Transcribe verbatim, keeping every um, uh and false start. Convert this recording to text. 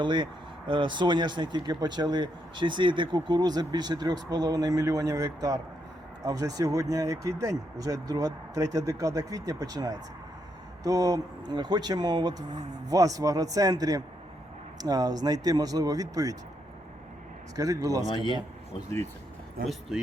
Е, Соняшник тільки почали, ще сіяти кукурудзу більше трьох з половиною мільйонів гектар. А вже сьогодні який день? Вже друга, третя декада квітня починається. То м, хочемо от вас в агроцентрі а, знайти, можливо, відповідь. Скажіть, будь ласка. Вона є. Да. Ось дивіться. Ось стоїть.